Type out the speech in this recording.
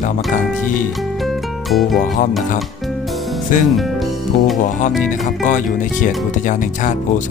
เรามากางที่ ภูหัวห้อมนะครับ ซึ่งภูหัวห้อมนี้นะครับ ก็อยู่ในเขตอุทยานแห่งชาติภู